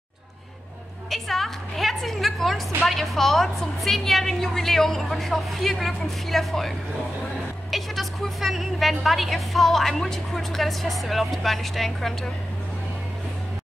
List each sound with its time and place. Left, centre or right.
1.1 s a woman's voice: centre
7.7 s a woman's voice: centre